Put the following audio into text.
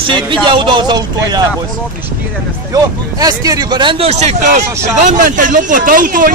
Vigye oda az autójához. Jó, ezt kérjük a rendőrségtől, hogy van bent egy lopott autó.